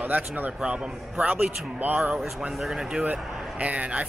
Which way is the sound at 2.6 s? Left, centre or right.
Centre.